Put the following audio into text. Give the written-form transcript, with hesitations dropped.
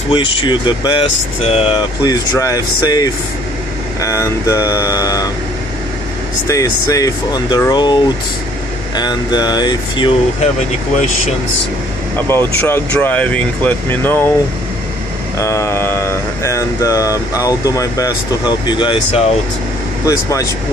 Wish you the best. Please drive safe and stay safe on the road. And if you have any questions about truck driving, let me know. And I'll do my best to help you guys out. Please